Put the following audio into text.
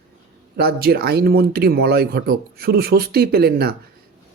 রাজ্যের আইনমন্ত্রী মলয় ঘটক। শুধু স্বস্তিই পেলেন না,